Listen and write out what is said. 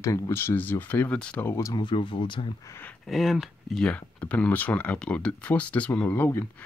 Think which is your favorite Star Wars movie of all time. And yeah, depending on which one I upload first, this one or Logan.